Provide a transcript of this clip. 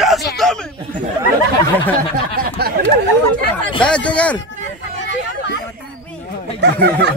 Dale, Sugar.